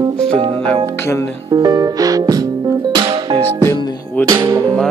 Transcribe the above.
Feeling like I'm killing and stealing within my mind.